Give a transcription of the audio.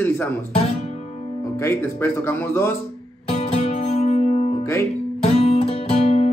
Deslizamos. Ok, después tocamos 2. Ok.